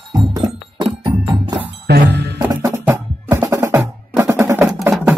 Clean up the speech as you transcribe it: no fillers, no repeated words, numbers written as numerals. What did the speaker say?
(no speech)